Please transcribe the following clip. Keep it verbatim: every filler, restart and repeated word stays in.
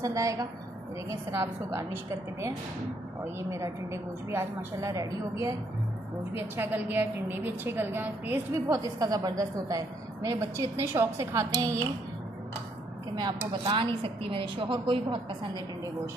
पसंद आएगा। देखें इस तरह आप इसको गार्निश करके दें। और ये मेरा टिंडे गोश्त भी आज माशाल्लाह रेडी हो गया है। गोश्त भी अच्छा गल गया है, टिंडे भी अच्छे गल गए हैं, टेस्ट भी बहुत इसका ज़बरदस्त होता है। मेरे बच्चे इतने शौक़ से खाते हैं ये कि मैं आपको बता नहीं सकती। मेरे शौहर को भी बहुत पसंद है टिंडे गोश्त।